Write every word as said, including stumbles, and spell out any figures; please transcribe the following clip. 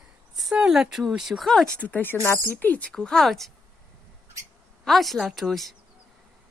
Co, Laczusiu, chodź tutaj się napij, pićku, chodź. Chodź, Laczuś.